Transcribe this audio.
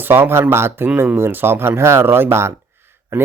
2,000 บาทถึง 12,500 บาท อันนี้